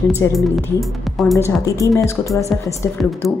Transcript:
Ceremony थी और मैं चाहती थी मैं इसको थोड़ा सा फेस्टिव लुक दूँ।